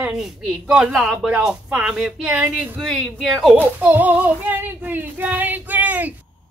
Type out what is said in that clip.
Vieni qui, collabora, ho fame, vieni qui, vieni, oh, oh, vieni qui, vieni qui.